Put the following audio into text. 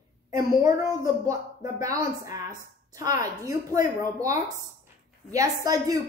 Immortal the Balance asks, Ty, do you play Roblox? Yes, I do.